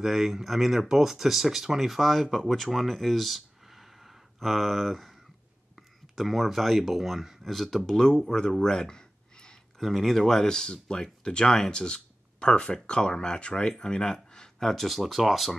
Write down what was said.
They? I mean, they're both to 625, but which one is the more valuable one? Is it the blue or the red? I mean, either way, this is like the Giants is perfect color match, right? I mean, that just looks awesome.